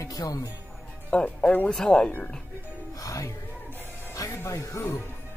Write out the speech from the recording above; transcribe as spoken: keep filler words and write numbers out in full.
Kill me? I, I was hired. Hired? Hired by who?